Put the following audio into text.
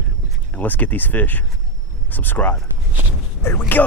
And let's get these fish. Subscribe. There we go.